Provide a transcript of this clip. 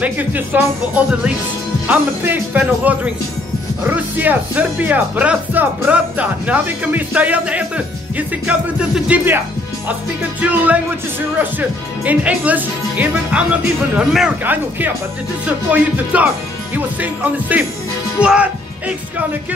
Make it this song for all the leagues. I'm a big fan of Lord of the Rings. Russia, Serbia, Brasa, Brata, Navika mi стоят это, если как это тебя. I speak in two languages in Russian, in English, even I'm not even American, I don't care, but this is for you to talk. He was saying on the same, what? It's gonna kill.